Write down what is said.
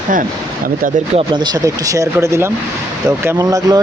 হ্যাঁ, আমি তাদেরকেও আপনাদের সাথে একটু শেয়ার করে দিলাম। তো কেমন লাগলো?